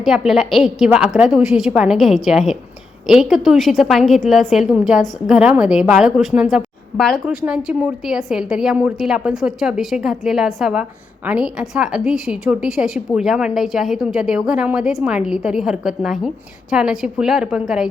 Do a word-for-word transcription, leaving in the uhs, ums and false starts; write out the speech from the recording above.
आपल्याला एक किंवा अकरा तुळशीची पानं घ्यायची आहे. एक तुळशीचं पान घेतलं असेल, तुमच्या घरामध्ये बाळकृष्णांचा बाळकृष्णांची मूर्ती असेल तर या मूर्तीला आपण स्वच्छ अभिषेक घातलेला असावा आणि साधीशी छोटीशी अशी पूजा मांडायची आहे. तुमच्या देवघरामध्येच मांडली तरी हरकत नाही. छान अशी फुलं अर्पण करायची.